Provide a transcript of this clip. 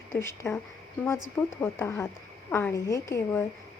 दृष्ट्या मजबूत होत आहात आणि हे केवळ.